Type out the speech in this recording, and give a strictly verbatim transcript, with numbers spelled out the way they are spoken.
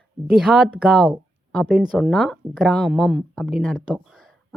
திஹாத் காவ் அப்படின்னு சொன்னால் கிராமம் அப்படின்னு அர்த்தம்.